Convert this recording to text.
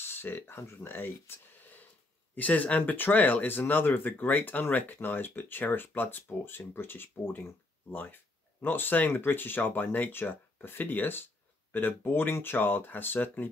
108. He says, and betrayal is another of the great unrecognised but cherished blood sports in British boarding life. Not saying the British are by nature perfidious, but a boarding child has certainly